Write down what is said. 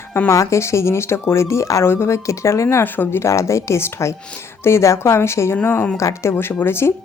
মাকে সেই জিনিসটা করে দিই। আর ওইভাবে কেটে রাখলে না সবজিটা আলাদাই টেস্ট হয়। তো এই দেখো আমি সেই জন্য কাটতে বসে পড়েছি।